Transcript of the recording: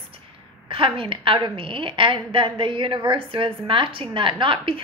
Coming out of me, and then the universe was matching that, not because